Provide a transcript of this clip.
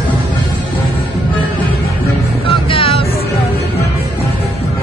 Come on, girls.